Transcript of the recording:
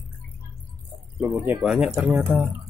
Lumpurnya banyak ternyata.